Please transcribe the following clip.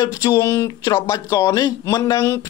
ព្យួងច្របាច់កនេះមិនដឹង។